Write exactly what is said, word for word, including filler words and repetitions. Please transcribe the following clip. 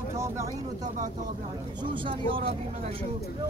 Tabi'in va taba tabi'in. Xususan ya Rabbi mana shu.